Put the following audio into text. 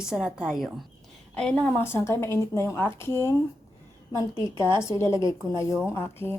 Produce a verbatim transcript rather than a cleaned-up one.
Isa na tayo. Ayan na nga mga sangkay, mainit na yung aking mantika. So ilalagay ko na yung aking